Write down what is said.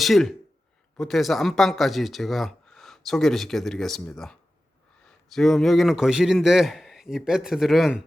거실부터 해서 안방까지 제가 소개를 시켜 드리겠습니다. 지금 여기는 거실인데 이 배트들은